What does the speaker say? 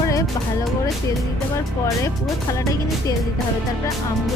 ভালো করে তেল দিয়ে দেওয়ার পরে পুরো থালাটাই কিন্তু তেল দিতে হবে। তারপরে আমগুলো।